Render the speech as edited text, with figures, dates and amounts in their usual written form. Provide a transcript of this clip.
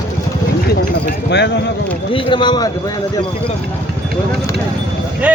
इकडे मामा.